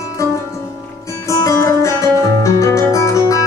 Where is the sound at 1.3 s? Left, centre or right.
Left.